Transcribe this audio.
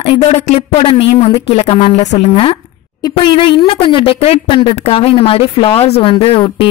இதோட கிளிப்போட நேம் வந்து கீழே கமெண்ட்ல சொல்லுங்க. இப்போ இதை இன்னும் கொஞ்சம் டெக்கரேட் பண்றதுக்காக இந்த மாதிரி ஃப்ளவர்ஸ் வந்து ஒட்டி.